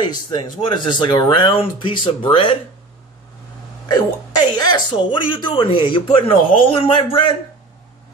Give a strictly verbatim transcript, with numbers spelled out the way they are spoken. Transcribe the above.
These things. What is this, like a round piece of bread? Hey, hey, asshole, what are you doing here? You putting a hole in my bread?